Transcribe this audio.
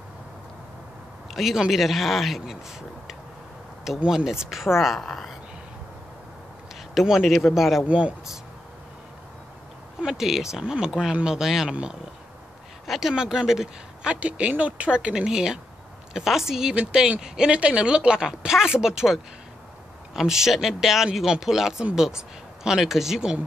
Or you going to be that high-hanging fruit? The one that's prime. The one that everybody wants. I'm going to tell you something. I'm a grandmother and a mother. I tell my grandbaby, ain't no twerking in here. If I see anything that look like a possible twerk, I'm shutting it down. You're going to pull out some books, honey, because you're going to